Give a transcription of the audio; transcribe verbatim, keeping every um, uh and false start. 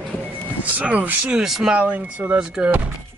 So she was smiling, so that's good.